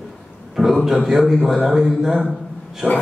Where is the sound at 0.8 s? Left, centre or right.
Centre.